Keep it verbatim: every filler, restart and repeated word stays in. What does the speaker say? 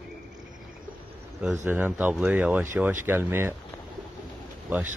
Özlenen tabloya yavaş yavaş gelmeye başladı.